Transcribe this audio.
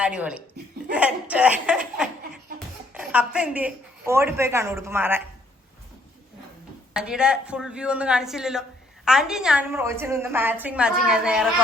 അടിപൊളി. അപ്പൊ എന്ത് ഓടിപ്പോയി കാണും ഉടുപ്പ് മാറാൻ. ആന്റിയുടെ ഫുൾ വ്യൂ ഒന്നും കാണിച്ചില്ലല്ലോ. ആന്റി ഞാനും റോയിച്ചനും ഇന്ന് മാച്ചിങ് മാച്ചിങ് ആയിരുന്നു ഏറെ.